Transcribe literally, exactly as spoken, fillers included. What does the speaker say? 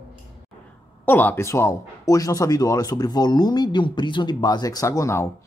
Olá pessoal, hoje nossa videoaula é sobre volume de um prisma de base hexagonal.